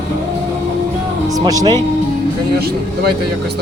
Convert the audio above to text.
Смачний? Звісно. Давайте якось.